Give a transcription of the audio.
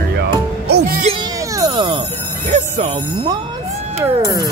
Y'all. Oh yeah! It's a monster!